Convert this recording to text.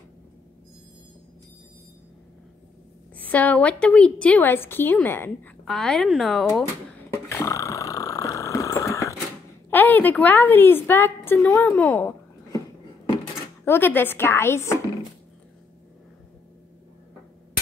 So what do we do as human? I don't know. Hey, the gravity's back to normal. Look at this, guys.